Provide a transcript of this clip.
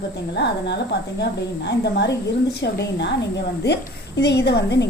பார்த்தீங்களா? அதனால் பார்த்தீங்க அப்படின்னா இந்த மாதிரி இருந்துச்சு அப்படின்னா நீங்கள் வந்து இதை வந்து நீங்கள்.